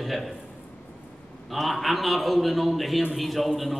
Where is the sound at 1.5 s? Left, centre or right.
Centre.